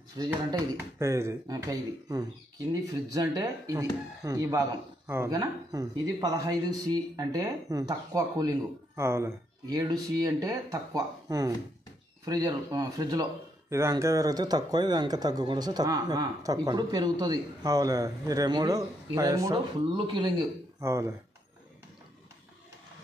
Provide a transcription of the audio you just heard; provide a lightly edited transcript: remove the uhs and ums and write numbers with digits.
Freezer అంటే ఇది. ఇది. పైది. కింది ఫ్రిడ్జ్ అంటే ఇది, ఈ భాగం. ఓకేనా? ఇది 15 C అంటే తక్కువ కూలింగ్. అవును. 7 C అంటే తక్కువ. ఫ్రిడ్జ్లో ఇది అంకె పెరిగితే తక్కువ, ఇది అంకె తగ్గకుండా వస్తే తక్కువ. ఇప్పుడు పెరుగుతుంది. అవులే. 23. 23 full cooling. అవులే.